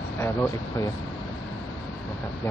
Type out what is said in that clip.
Aero Express นะครับ